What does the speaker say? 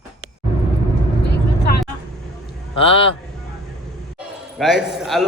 हा गाईस, आलो.